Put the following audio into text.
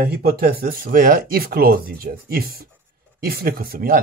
Hypothesis veya if clause diyeceğiz. If. If'li kısım. Yani.